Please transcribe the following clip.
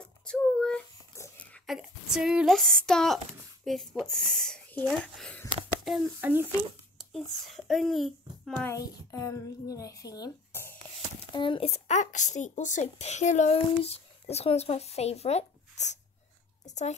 Tour. Okay, so let's start with what's here. And you think it's only my, thingy. It's actually also pillows. This one's my favourite. It's like